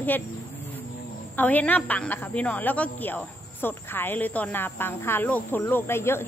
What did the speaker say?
เอาเฮ็ดนาปังนะคะพี่น้องแล้วก็เกี่ยวสดขายเลยตอนนาปังทานโรคทนโรคได้เยอะ